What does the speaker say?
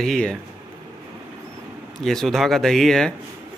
दही है, ये सुधा का दही है।